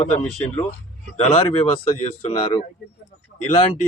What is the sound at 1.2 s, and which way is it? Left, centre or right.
Speech, left.